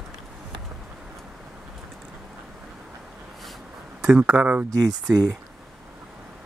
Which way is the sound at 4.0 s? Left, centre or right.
Centre.